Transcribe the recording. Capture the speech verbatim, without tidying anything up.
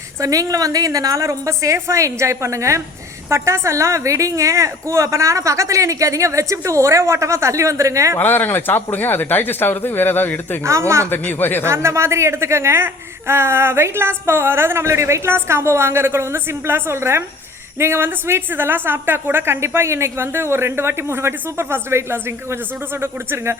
So நீங்களும் வந்து இந்த நாளை ரொம்ப சேஃபாக என்ஜாய் பண்ணுங்க. பட்டாசெல்லாம் வெடிங்க. கூ அப்போ நானும் பக்கத்துலேயே நிற்காதீங்க, வச்சுவிட்டு ஒரே ஓட்டமாக தள்ளி வந்துருங்க. பலகாரங்களை சாப்பிடுங்க. அது டைஜஸ்ட் ஆகுறதுக்கு வேற ஏதாவது எடுத்துக்கங்க. ஓமம் தண்ணி இது மாதிரி ஏதாவது. அந்த மாதிரி எடுத்துக்கோங்க. வெயிட் லாஸ், அதாவது நம்மளுடைய weight loss combo வாங்குறதுக்கு வந்து சிம்பிளாக சொல்கிறேன். நீங்கள் வந்து ஸ்வீட்ஸ் இதெல்லாம் சாப்பிட்டா கூட கண்டிப்பாக இன்னைக்கு வந்து ஒரு ரெண்டு வாட்டி மூணு வாட்டி super fast weight loss drink கொஞ்சம் சுட சுட குடிச்சிருங்க.